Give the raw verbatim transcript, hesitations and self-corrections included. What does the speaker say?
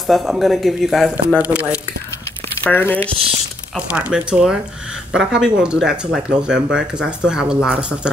Stuff. I'm gonna give you guys another like furnished apartment tour, but I probably won't do that till like November because I still have a lot of stuff that